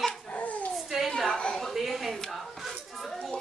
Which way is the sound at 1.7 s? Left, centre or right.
Centre.